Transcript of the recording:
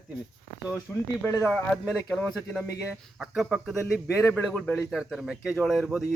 So ಶುಂಠಿ ಬೆಳೆದ ಆದಮೇಲೆ ಕೆಲವೊಂದ್ಸತಿ ನಮಗೆ ಅಕ್ಕಪಕ್ಕದಲ್ಲಿ ಬೇರೆ ಬೆಳೆಗಳು ಬೆಳೀತಾ ಇರ್ತಾರೆ, ಮೆಕ್ಕೆಜೋಳ ಇರ್ಬೋದು. ಈ.